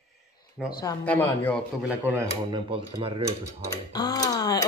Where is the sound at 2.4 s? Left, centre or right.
Centre.